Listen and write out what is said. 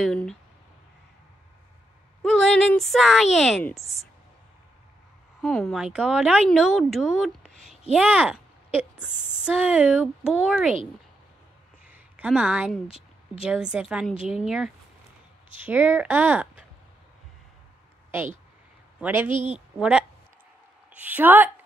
We're learning science. Oh my god, I know, dude. Yeah, it's so boring. Come on, Joseph and Junior. Cheer up. Hey, whatever you, what up? Shut